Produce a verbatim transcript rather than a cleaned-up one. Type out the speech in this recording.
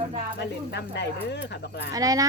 มาเล่นน้ำได้เด้อค่ะบักลา อะไรนะ